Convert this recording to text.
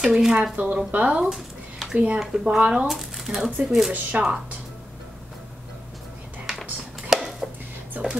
So we have the little bow, we have the bottle, and it looks like we have a shot. Look at that. Okay. So we'll put